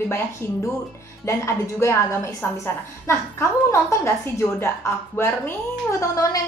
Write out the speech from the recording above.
Banyak Hindu dan ada juga yang agama Islam di sana. Nah, kamu nonton gak sih Jodha Akbar nih? Buat teman-teman yang